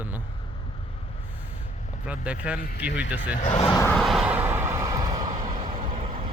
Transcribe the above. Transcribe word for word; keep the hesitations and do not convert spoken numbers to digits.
জন্য। আপনারা দেখেন কি হইতেছে।